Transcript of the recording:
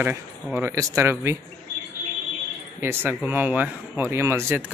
और इस तरफ भी ऐसा घुमा हुआ है। और ये मस्जिद।